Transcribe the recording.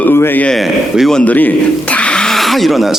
의회의 의원들이 다 일어나서.